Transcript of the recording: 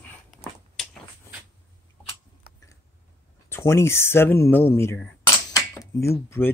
27 millimeter. New Bridge.